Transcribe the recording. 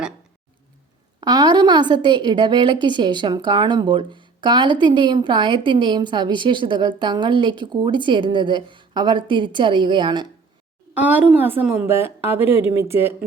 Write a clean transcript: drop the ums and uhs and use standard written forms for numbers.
6 മാസത്തെ ഇടവേളയ്ക്ക് ശേഷം കാണുമ്പോൾ കാലത്തിന്റെയും പ്രായത്തിന്റെയും സവിശേഷതകൾ തങ്ങളിലേക്ക് കൂടിച്ചേരുന്നത് അവർ തിരിച്ചറിയുകയാണ്. 6 മാസം മുമ്പ് അവരൊരുമിച്ച്.